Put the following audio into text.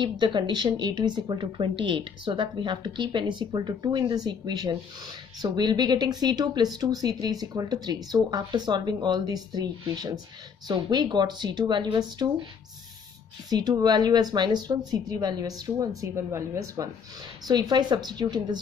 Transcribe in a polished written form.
Keep the condition a2 is equal to 28, so that we have to keep n is equal to 2 in this equation. So we'll be getting c2 plus 2c3 is equal to 3. So after solving all these three equations, so we got c2 value as 2, c2 value as minus 1, c3 value as 2 and c1 value as 1. So if I substitute in this